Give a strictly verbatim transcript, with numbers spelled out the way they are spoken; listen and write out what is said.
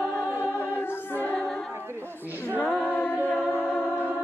Žalia.